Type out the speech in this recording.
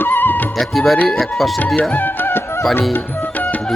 একেবারে এক পাশে দিয়া পানি।